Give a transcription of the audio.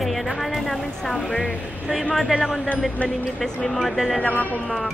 Ngayon, akala namin summer. So, yung mga dala kong damit maninipis, may mga dala lang akong mga